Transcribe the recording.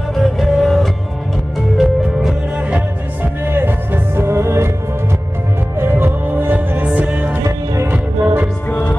The hill, but I had just missed the sun, and all of the sand was gone.